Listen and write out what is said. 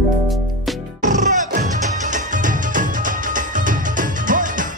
(no speech)